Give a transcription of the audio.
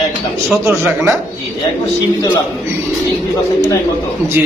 একদম 1700 টাকা না? জি, একবার সীমিত লাভ। 3 পিস বাচ্চা কিনাই কত? জি।